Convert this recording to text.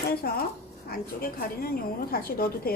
해서 안쪽에 가리는 용으로 다시 넣어도 돼요.